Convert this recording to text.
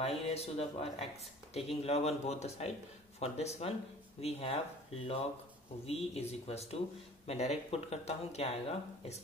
Y raised to the power x, taking log on both the side. For this one we have log v is equals to, मैं direct put करता हूँ, क्या आएगा?